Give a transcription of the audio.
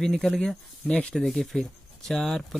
भी निकल गया। नेक्स्ट देखिए फिर 4।